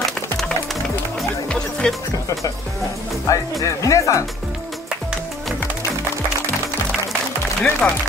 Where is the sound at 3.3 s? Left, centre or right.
Left.